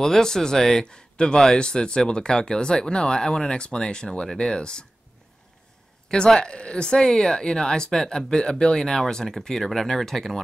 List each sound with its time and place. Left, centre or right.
0.0 s speech: centre
6.0 s speech: centre